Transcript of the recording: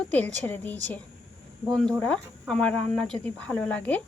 তেল ছেড়ে দিয়েছে। বন্ধুরা, আমার রান্না যদি ভালো লাগে।